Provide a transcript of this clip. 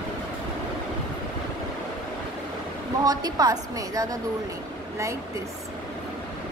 बहुत ही पास में, ज़्यादा दूर नहीं, लाइक this.